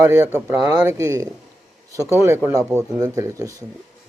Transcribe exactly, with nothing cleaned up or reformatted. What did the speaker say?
వారి యొక్క ప్రాణానికి సుఖం లేకుండా పోతుందని తెలియజేస్తుంది.